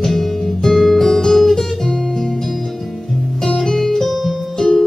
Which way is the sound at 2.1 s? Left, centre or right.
Centre.